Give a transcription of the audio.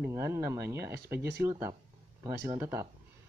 Dengan namanya SPJ Siltap, penghasilan tetap.